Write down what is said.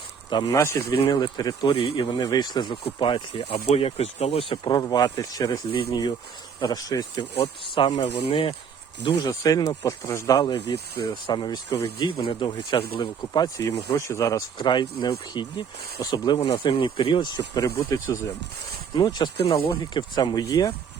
Там наші звільнили територію і вони вийшли з окупації, або якось вдалося прорватися через лінію рашистів. От саме вони дуже сильно постраждали від саме військових дій. Вони довгий час були в окупації, їм гроші зараз вкрай необхідні, особливо на зимній період, щоб перебути цю зиму. Ну, частина логіки в цьому є.